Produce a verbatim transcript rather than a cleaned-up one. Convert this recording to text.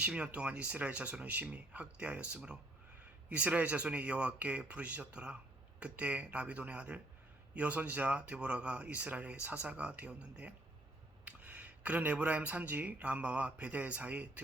이십 년 동안 이스라엘 자손을 심히 학대하였으므로 이스라엘 자손이 여호와께 부르짖었더라. 그때 라비돈의 아들 여선지자 드보라가 이스라엘의 사사가 되었는데 그는 에브라임 산지 라마와 베델 사이.